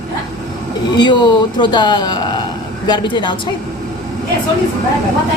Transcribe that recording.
You throw the garbage in outside? Yes, only for What.